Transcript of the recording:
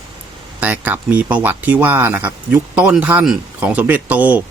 แต่กลับมีประวัติที่ว่านะครับ ยุคต้นท่านของสมเด็จโต